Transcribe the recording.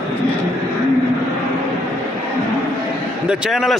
இந்த சேனலை.